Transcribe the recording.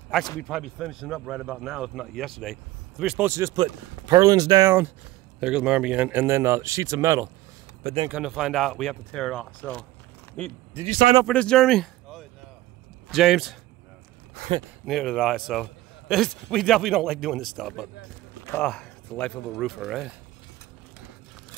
Actually, we'd probably be finishing up right about now, if not yesterday. We were supposed to just put purlins down. There goes my arm again. And then sheets of metal. But then come to find out, we have to tear it off. So, did you sign up for this, Jeremy? Oh, no. James? No. Neither did I, so we definitely don't like doing this stuff, but the life of a roofer, right?